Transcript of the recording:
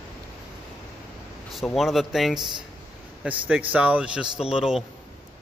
So one of the things that sticks out is just a little